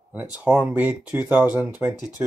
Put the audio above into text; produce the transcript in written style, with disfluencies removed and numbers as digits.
And it's Hornby 2022.